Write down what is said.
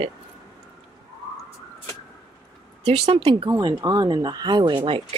There's something going on in the highway, like.